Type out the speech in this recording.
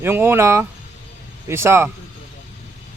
Yung una, isa.